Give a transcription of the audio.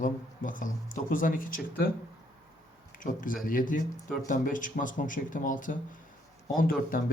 Bakalım. 9'dan 2 çıktı. Çok güzel. 7. 4'ten 5 çıkmaz, komşu ektim 6. 14'ten